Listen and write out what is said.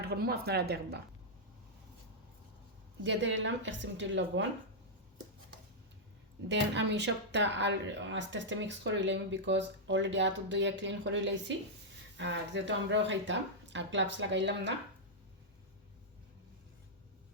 করবো, আপনারা দেখবা। দিয়ে দিলাম 1 চিমটির লবণ। দেন আমি সবটা আস্তে আস্তে মিক্স করে lime, because already at দইয়া clean করে লাইছি। আর যেহেতু আমরাও খাইতাম, আর গ্লাভস লাগাইলাম না।